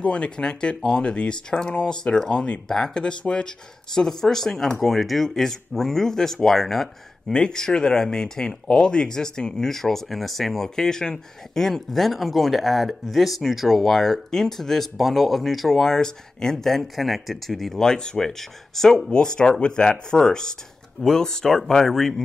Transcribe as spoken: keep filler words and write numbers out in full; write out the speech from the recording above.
Going to connect it onto these terminals that are on the back of the switch. So the first thing I'm going to do is remove this wire nut, make sure that I maintain all the existing neutrals in the same location, and then I'm going to add this neutral wire into this bundle of neutral wires and then connect it to the light switch. So we'll start with that first. We'll start by removing